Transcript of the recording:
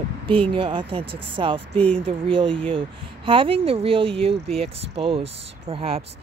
Being your authentic self, being the real you, having the real you be exposed, perhaps.